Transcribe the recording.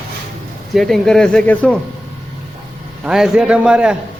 Chatting કરે છે કે શું? હા, એ શેઠ અમારે.